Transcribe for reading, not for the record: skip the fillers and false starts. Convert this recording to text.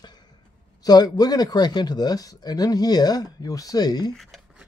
So we're going to crack into this, and in here you'll see